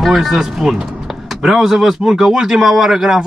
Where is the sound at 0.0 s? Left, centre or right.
Centre.